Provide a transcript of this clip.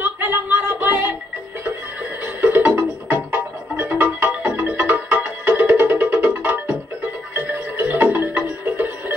Kɛla ŋaraba ye.